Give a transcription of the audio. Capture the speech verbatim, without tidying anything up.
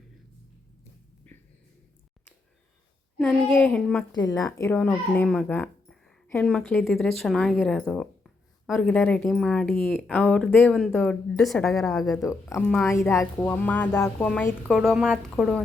ನನಗೆ ಹೆಣ್ಮಕ್ಳಿಲ್ಲ, ಇರೋನೊಬ್ಬನೇ ಮಗ. ಹೆಣ್ಮಕ್ಳಿದ್ದಿದ್ರೆ ಚೆನ್ನಾಗಿರೋದು. ಅವ್ರಿಗೆಲ್ಲ ರೆಡಿ ಮಾಡಿ ಅವ್ರದ್ದೇ ಒಂದು ದೊಡ್ಡ ಸಡಗರ ಆಗೋದು. ಅಮ್ಮ ಇದು ಹಾಕು, ಅಮ್ಮ ಅದು ಹಾಕು, ಅಮ್ಮ ಇದು ಕೊಡು, ಅಮ್ಮ ಅದು ಕೊಡು.